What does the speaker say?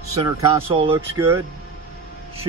Center console looks good.